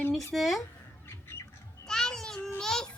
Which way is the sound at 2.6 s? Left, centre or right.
Centre.